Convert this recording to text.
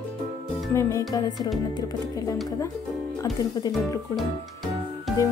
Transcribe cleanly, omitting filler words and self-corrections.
మేము ఏకాదశి రోజున తిరుపతికి వెళ్ళాం కదా, ఆ తిరుపతి లడ్డు కూడా.